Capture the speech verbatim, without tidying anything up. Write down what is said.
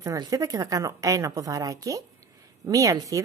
Την αλυσίδα και θα κάνω ένα ποδαράκι, μία αλυσίδα.